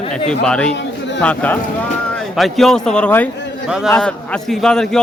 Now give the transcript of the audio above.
একেবারেই ফাঁকা। ভাই, কি অবস্থা বড় ভাই? আজকে বাজার কি?